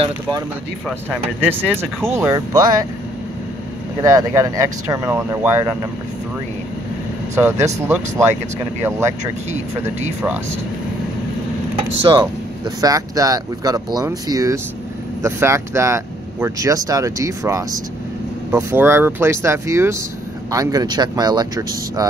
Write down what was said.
Down at the bottom of the defrost timer. This is a cooler, but look at that. They got an X terminal and they're wired on number 3. So this looks like it's going to be electric heat for the defrost. So the fact that we've got a blown fuse, the fact that we're just out of defrost, before I replace that fuse, I'm going to check my electric